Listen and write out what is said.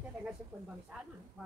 Teh ngasupkeun bangsana.